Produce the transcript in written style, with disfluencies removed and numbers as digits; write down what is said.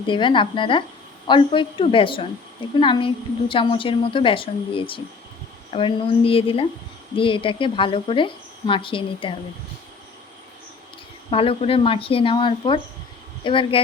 দেবেন আপনারা অল্প একটু বেসন। দেখুন, আমি একটু 2 চামচের মতো বেসন দিয়েছি। আবার নুন দিয়ে দিলাম, দিয়ে এটাকে ভালো করে মাখিয়ে নিতে হবে। ভালো করে মাখিয়ে নেওয়ার পর এবার গ্যাস।